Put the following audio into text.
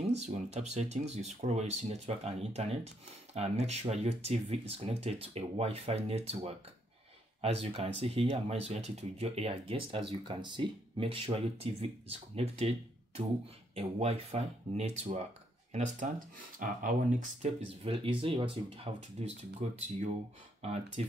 When you tap settings, you scroll where you see network and internet. Make sure your TV is connected to a Wi-Fi network. As you can see here, mine is connected to JoAir Guest. As you can see, make sure your TV is connected to a Wi-Fi network. Understand? Our next step is very easy. What you have to do is to go to your TV.